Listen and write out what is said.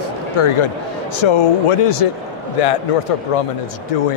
Very good. So what is it that Northrop Grumman is doing?